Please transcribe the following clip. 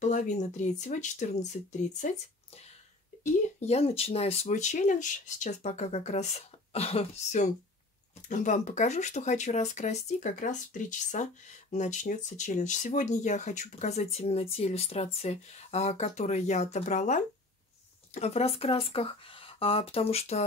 2:30, 14:30. И я начинаю свой челлендж. Сейчас пока как раз все вам покажу, что хочу раскрасить. И как раз в 3 часа начнется челлендж. Сегодня я хочу показать именно те иллюстрации, которые я отобрала в раскрасках, потому что